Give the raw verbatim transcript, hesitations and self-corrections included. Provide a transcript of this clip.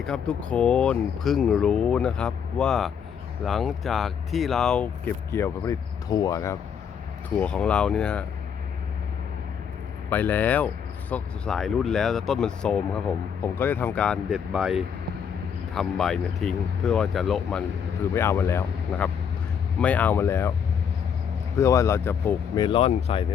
ครับทุกคนเพิ่งรู้นะครับว่าหลังจากที่เราเก็บเกี่ยวผลผลิตถั่วนะครับ ถั่วของเราเนี่ยนะฮะ ไปแล้ว สายรุ่นแล้วแล้วต้นมันโทรมครับผมผมก็ได้ทำการเด็ดใบ ทำใบเนี่ยทิ้งเพื่อว่าจะโละมันคือไม่เอามันแล้วนะครับ ไม่เอามันแล้ว เพื่อว่าเราจะปลูกเมลอนใส่ใน